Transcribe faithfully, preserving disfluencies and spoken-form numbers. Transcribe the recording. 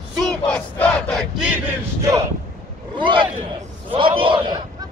Супостата гибель ждет! Родина! Свобода!